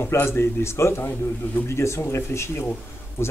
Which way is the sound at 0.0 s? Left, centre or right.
Left.